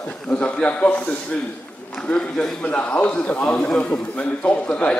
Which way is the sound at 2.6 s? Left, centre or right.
Left.